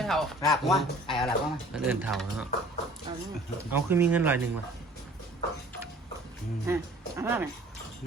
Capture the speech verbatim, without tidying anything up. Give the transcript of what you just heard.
ลาบวะไอ้เอาลาบวะมา มันเอิ้นเฒ่าเนาะ เอาคือมีเงินร้อยหนึ่งวะ เอามาไหม